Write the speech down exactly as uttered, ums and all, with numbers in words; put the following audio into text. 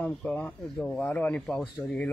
आमकां जो वारो आनी पावस जर येयलो.